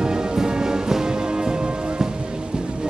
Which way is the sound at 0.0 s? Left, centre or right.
Right.